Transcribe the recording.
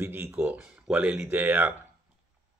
Vi dico qual è l'idea.